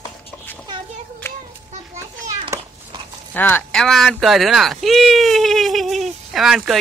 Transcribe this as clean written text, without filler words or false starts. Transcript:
Chào kia không biết tập lái xe à? À, em An cười thử nào. Em An cười.